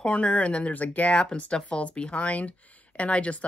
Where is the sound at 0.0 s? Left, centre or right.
Left.